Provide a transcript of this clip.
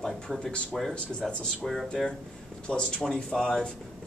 By perfect squares, because that's a square up there, plus 25.